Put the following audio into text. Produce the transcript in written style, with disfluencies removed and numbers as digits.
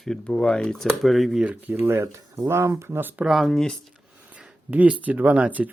Відбувається перевірки LED ламп на справність. 212.